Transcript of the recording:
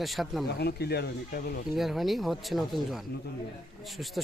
7 number. এখনো clear হয়নি, কেবল হচ্ছে। ক্লিয়ার হয়নি, হচ্ছে নতুন জোয়ান। নতুন জোয়ান। সুস্থ।